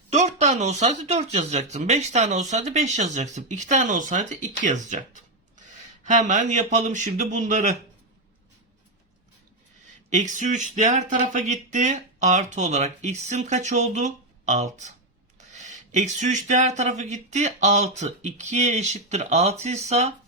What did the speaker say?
4 tane olsaydı 4 yazacaktım. 5 tane olsaydı 5 yazacaktım. 2 tane olsaydı 2 yazacaktım. Hemen yapalım şimdi bunları. Eksi 3 diğer tarafa gitti. Artı olarak x'im kaç oldu? 6. Eksi 3 diğer tarafa gitti. 6. 2'ye eşittir 6 ise.